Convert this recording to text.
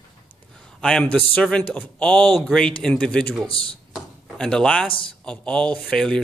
I am the servant of all great individuals, and alas, of all failures.